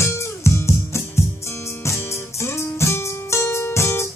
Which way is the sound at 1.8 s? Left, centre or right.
Left.